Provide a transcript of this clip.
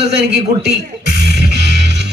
എനിക്ക് കുട്ടി.